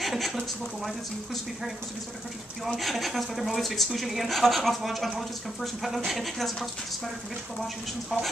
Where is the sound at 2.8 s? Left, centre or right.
Centre.